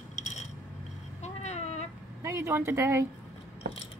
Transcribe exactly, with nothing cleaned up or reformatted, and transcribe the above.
How you doing today?